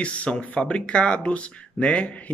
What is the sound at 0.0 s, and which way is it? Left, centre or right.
Speech, left.